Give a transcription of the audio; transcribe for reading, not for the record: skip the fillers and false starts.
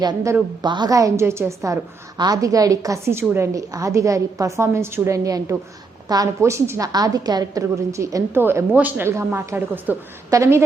మీరందరూ బాగా ఎంజాయ్ చేస్తారు. ఆదిగాడి కసి చూడండి, ఆదిగారి పర్ఫార్మెన్స్ చూడండి అంటూ తాను పోషించిన ఆది క్యారెక్టర్ గురించి ఎంతో ఎమోషనల్గా మాట్లాడుకొస్తూ తన మీద.